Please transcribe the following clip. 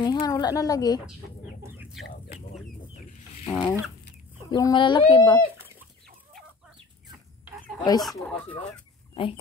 Nihan, wala na lagi. Ay. Yung malalaki ba? Ay. Ay.